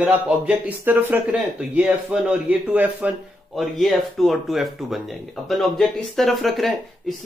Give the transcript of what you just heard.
अगर आप ऑब्जेक्ट इस तरफ रख रहे हैं तो ये F1 और ये 2F1 और ये F2 और 2F2 बन जाएंगे। अपन ऑब्जेक्ट इस तरफ रख रहे हैं।